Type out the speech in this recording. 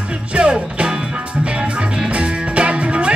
Joe. Got the